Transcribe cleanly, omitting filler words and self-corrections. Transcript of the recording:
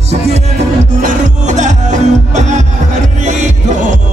Siguiendo la ruta de un pájaro herido.